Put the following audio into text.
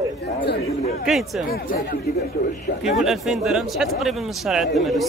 كاين الثمن، كيقول 2000 درهم. شحال تقريبا من الشهر عندنا هادو؟